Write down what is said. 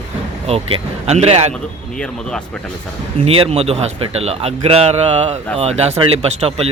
Okay, ಅಂದರೆ Near Madhu hospital sir. Near Madhu hospital, Agrahara, Dasarahalli bus ಸ್ಟಾಪಲ್ಲಿ.